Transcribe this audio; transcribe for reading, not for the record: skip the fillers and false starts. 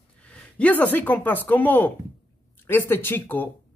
Y es así, compas, como este chico